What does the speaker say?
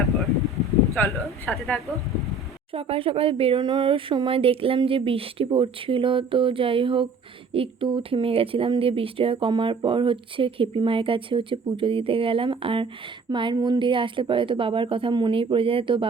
তারপর চলো সাথে থাকো। সকাল সকাল বেরোনোর সময় দেখলাম যে বৃষ্টি পড়ছিল, তো যাই হোক একটু থেমে গেছিলাম। দিয়ে বৃষ্টিটা কমার পর হচ্ছে খেপি মায়ের কাছে হচ্ছে পুজো দিতে গেলাম। আর মায়ের মন্দিরে আসলে পরে তো বাবার কথা মনেই পড়ে যায়, তো।